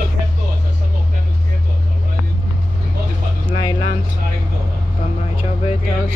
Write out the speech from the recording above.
Lai lunch. Bam rai chau ve tau.